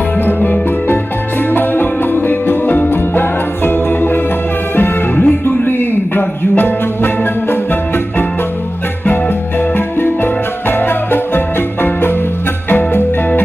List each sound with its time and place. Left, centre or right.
0.2 s music: left
9.8 s music: left